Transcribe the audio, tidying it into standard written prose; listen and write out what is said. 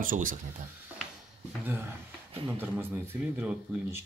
Все высохнет. Да. Да. Там тормозные цилиндры, вот пыльнички.